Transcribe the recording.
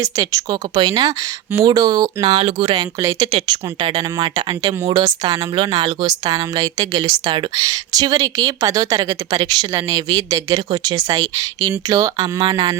తెచ్చుకోకపోయినా 3, 4 ర్యాంకులు అయితే తెచ్చుకుంటాడనమాట. అంటే మూడో స్థానంలో, నాలుగో స్థానంలో అయితే గెలుస్తాడు. చివరికి 10వ తరగతి పరీక్షలు అనేవి దగ్గరకు వచ్చేసాయి. ఇంట్లో అమ్మా నాన్న.